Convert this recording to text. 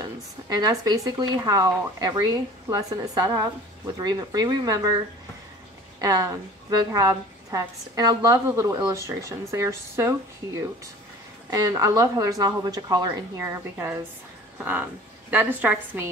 And that's basically how every lesson is set up with ReRemember, vocab, text. And I love the little illustrations. They are so cute. And I love how there's not a whole bunch of color in here because that distracts me.